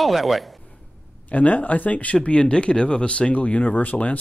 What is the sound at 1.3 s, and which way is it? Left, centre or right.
Speech, left.